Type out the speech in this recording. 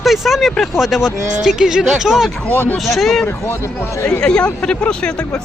Той самий приходив, от стільки жіночок, Дехто відходить, дехто мужчин. приходить, Я перепрошую, я так.